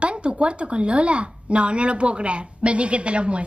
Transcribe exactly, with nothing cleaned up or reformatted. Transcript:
¿En tu cuarto con Lola? No, no lo puedo creer. Vení que te los muestro.